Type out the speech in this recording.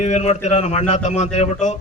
ನೀವೇನ್ ಮಾಡ್ತೀರಾ, ನಮ್ಮ ಅಣ್ಣ ತಮ್ಮ ಅಂತ ಹೇಳ್ಬಿಟ್ಟು.